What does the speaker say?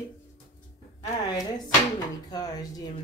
All right, that's too many cards, Gemini.